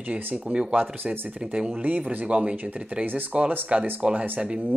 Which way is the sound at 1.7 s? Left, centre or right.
Right.